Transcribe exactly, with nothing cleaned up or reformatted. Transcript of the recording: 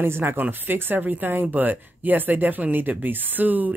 Money's not gonna fix everything, but yes, they definitely need to be sued.